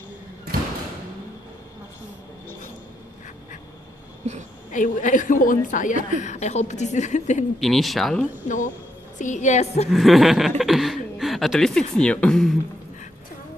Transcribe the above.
I want saya. I hope this is then. Initial? No. See, yes. At least it's new.